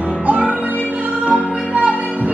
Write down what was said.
Or we the lock without the key.